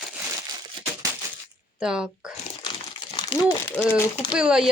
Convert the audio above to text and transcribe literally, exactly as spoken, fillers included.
Так. Ну, е, купила я.